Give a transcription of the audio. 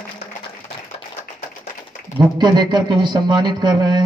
Bouquet देकर के भी सम्मानित कर रहे हैं।